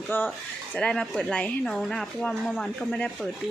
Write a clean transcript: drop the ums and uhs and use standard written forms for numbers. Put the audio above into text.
ก็จะได้มาเปิดไลฟ์ให้น้องนะคะ เพราะว่าเมื่อวานก็ไม่ได้เปิดด้วย